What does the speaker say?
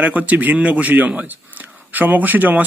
এক হচ্ছে ভিন্নকোষী যমজ। সমকোষী যমজ।